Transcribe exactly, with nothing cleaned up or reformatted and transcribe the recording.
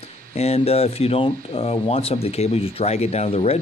And uh, if you don't uh, want something cable, you just drag it down to the red.